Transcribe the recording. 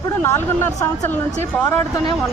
ఇప్పుడు 4.5 సంవత్సరాల నుంచి పోరాడుతూనే ఉన్నాం.